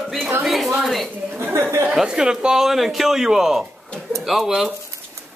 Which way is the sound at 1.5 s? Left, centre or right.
Right.